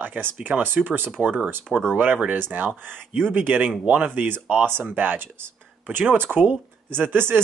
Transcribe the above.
I guess, become a super supporter or supporter or whatever it is now, you would be getting one of these awesome badges. But you know what's cool? Is that this